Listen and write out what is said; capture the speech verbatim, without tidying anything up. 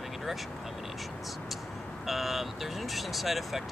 And direction combinations. Um, there's an interesting side effect.